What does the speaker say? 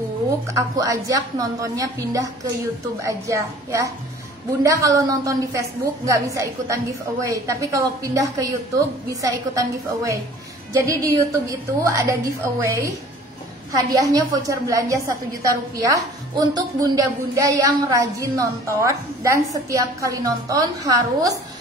Aku ajak nontonnya pindah ke YouTube aja ya. Bunda kalau nonton di Facebook nggak bisa ikutan giveaway, tapi kalau pindah ke YouTube bisa ikutan giveaway. Jadi di YouTube itu ada giveaway, hadiahnya voucher belanja 1 juta rupiah untuk bunda-bunda yang rajin nonton dan setiap kali nonton harus